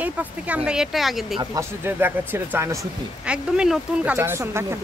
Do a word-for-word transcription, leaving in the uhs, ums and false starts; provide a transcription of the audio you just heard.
এই পাশ থেকে আমরা এটাই আগে দেখি। আর ফার্স্টে যে দেখাচ্ছি এটা চায়না সুতি, একদমই নতুন কালেকশন দেখেন।